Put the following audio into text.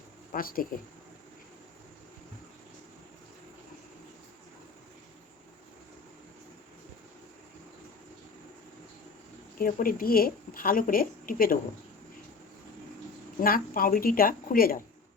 পাশ থেকে। এর ওপরে দিয়ে ভালো করে টিপে দেবো, না পাউরুটিটা খুলে যায়।